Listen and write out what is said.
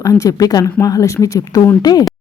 అని చెప్పి కనక మహాలక్ష్మి చెప్తూ ఉంటే.